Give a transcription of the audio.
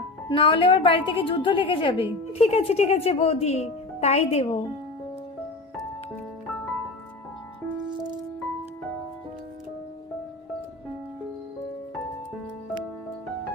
না হলে আবার বাড়ি থেকে যুদ্ধ লেগে যাবে। ঠিক আছে ঠিক আছে বৌদি, তাই দেবো।